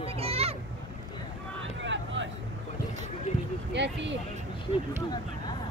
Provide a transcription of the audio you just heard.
Jesse.